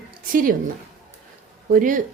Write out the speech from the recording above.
ഇച്ചിരി ഒന്ന് ഒരു